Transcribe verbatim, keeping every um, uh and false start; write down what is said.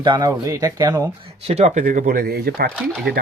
ডানা উড়ে, এটা কেন সেটাও আপনাদেরকে বলে দিই। এই যে পাখি, এই যে।